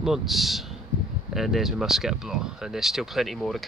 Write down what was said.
Months. And there's my Muscat Blanc, and there's still plenty more to